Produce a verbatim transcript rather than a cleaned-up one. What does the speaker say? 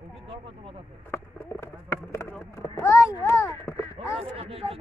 ওই ও।